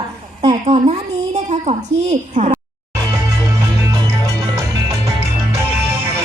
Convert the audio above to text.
แต่ก่อนหน้านี้นะคะก่อนที่ ค่ะ